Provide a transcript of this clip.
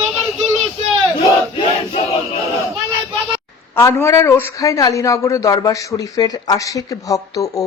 আনোয়ারা রোশখাইন আলীনগর দরবার শরীফের আশিক ভক্ত ও